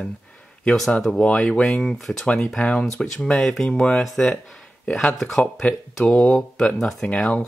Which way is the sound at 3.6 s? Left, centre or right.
Centre.